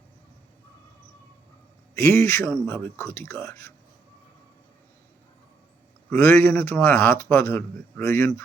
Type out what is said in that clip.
ভীষণভাবে ক্ষতিকর। প্রয়োজনে তোমার হাত পা ধরবে, প্রয়োজন।